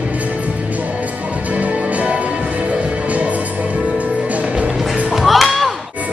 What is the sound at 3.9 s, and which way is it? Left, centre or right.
Music, right.